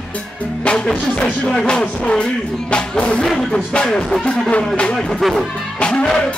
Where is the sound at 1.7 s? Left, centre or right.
Centre.